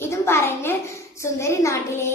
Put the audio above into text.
ഇതും പറഞ്ഞ് സുന്ദരി നാട്ടിലെ.